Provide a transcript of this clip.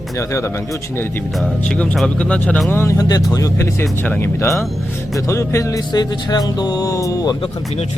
안녕하세요. 남양주 진엘디입니다. 지금 작업이 끝난 차량은 현대 더뉴 팰리세이드 차량입니다. 네, 더뉴 팰리세이드 차량도 완벽한 비누.